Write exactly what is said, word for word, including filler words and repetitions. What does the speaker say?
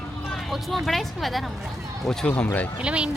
ઓછું સંભળાય છે કે વધારે સંભળાય? ઓછું સંભળાય. એટલે મેં.